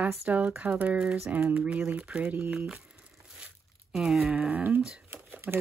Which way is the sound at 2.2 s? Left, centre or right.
Right.